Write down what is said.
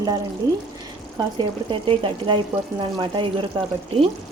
ఉండాలండి. కాసేపటికైతే గట్టిగా అయిపోతుంది అనమాట ఇగురు కాబట్టి.